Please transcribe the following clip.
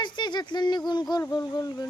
त्याच्यातलं निघून गोल गोल गोल गोल.